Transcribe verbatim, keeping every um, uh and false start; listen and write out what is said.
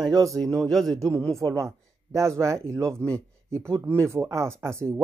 Just, you know, just dey do mumu follow am. That's why he love May. He put May for house as a.